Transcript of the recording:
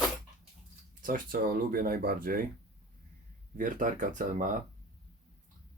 Coś, co lubię najbardziej. Wiertarka Celma.